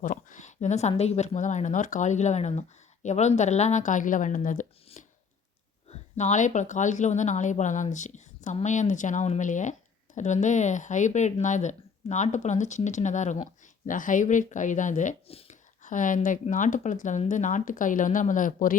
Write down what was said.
போகிறோம். இது வந்து சந்தைக்கு போயிருக்கும் போது தான் வாங்கிட்டு வந்தோம். ஒரு 1/4 கிலோ வாங்கிட்டு வந்தோம். எவ்வளோன்னு தெரில, ஆனால் 1/4 கிலோ வாங்கிட்டு வந்தது. நாலே பழம், 1/4 கிலோ வந்து நாலே பழம் தான் இருந்துச்சு. செம்மையாக இருந்துச்சு. ஆனால் உண்மையிலேயே அது வந்து ஹைப்ரிட் தான். இது நாட்டுப்பழம் வந்து சின்ன சின்னதாக இருக்கும். இந்த ஹைப்ரிட் காய் தான் இது. இந்த நாட்டுப்பழத்தில் வந்து நாட்டுக்காயில் வந்து நம்ம அந்த பொரியல்.